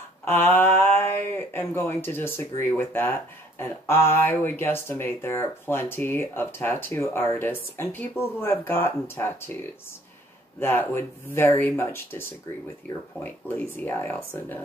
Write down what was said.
I am going to disagree with that, and I would guesstimate there are plenty of tattoo artists and people who have gotten tattoos that would very much disagree with your point, Lazy Eye, also known